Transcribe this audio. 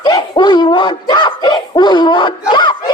We want justice. We want justice.